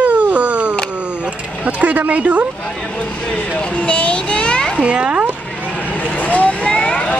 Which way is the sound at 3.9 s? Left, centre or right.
Left.